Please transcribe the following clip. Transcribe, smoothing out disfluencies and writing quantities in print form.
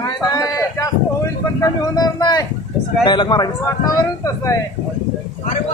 नाही, जास्त होईल पण कमी होणार नाही. डायलॉग मारायचं. वातावरण तसं आहे.